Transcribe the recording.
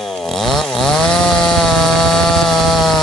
(no speech)